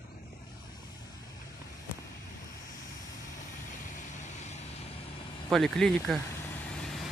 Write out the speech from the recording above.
Поликлиника.